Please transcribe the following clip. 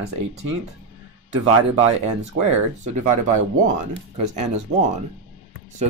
18th, divided by n squared, so divided by 1, because n is 1. So